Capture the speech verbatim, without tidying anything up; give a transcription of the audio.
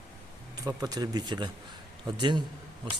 Два потребителя. Один ось.